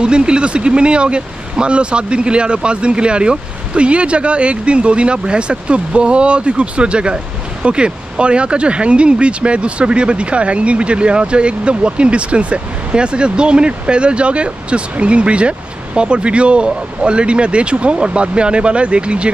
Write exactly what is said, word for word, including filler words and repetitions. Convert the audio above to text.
दिन के लिए तो सिक्किम में नहीं आओगे, मान लो सात दिन के लिए आ रहे हो, पाँच दिन के लिए आ रही हो, तो ये जगह एक दिन दो दिन आप रह सकते हो, बहुत ही खूबसूरत जगह है। ओके, और यहाँ का जो हैंगिंग ब्रिज मैं दूसरा वीडियो में दिखा है, हैंगिंग ब्रिज यहाँ जो एकदम वॉकिंग डिस्टेंस है, यहाँ से जस्ट दो मिनट पैदल जाओगे, just hanging bridge है। वहाँ पर वीडियो ऑलरेडी मैं दे चुका हूँ और बाद में आने वाला है, देख लीजिएगा।